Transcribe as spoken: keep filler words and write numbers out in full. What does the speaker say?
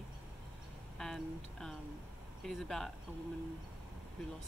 And um, it is about a woman who lost.